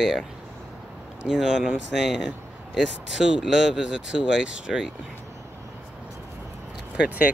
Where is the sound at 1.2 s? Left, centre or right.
Centre.